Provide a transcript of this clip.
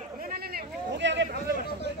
नहीं नहीं नहीं, हो गया, हो गया।